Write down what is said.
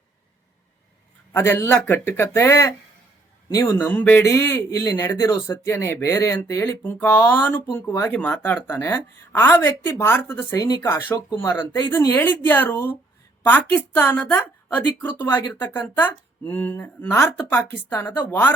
ಅದೆಲ್ಲ ಕಟ್ಟುಕತೆ, ನೀವು ನಂಬೇಡಿ, ಇಲ್ಲಿ ನಡೆದಿರೋ ಸತ್ಯನೇ ಬೇರೆ ಅಂತ ಹೇಳಿ ಪುಂಖಾನುಪುಂಖವಾಗಿ ಮಾತಾಡ್ತಾನೆ. ಆ ವ್ಯಕ್ತಿ ಭಾರತದ ಸೈನಿಕ ಅಶೋಕ್ ಕುಮಾರ್ ಅಂತೆ. ಇದನ್ನ ಹೇಳಿದ್ಯಾರು? ಪಾಕಿಸ್ತಾನದ ಅಧಿಕೃತವಾಗಿರ್ತಕ್ಕಂಥ ನಾರ್ತ್ ಪಾಕಿಸ್ತಾನದ ವಾರ್.